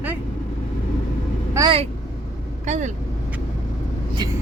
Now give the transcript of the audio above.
काय झालं?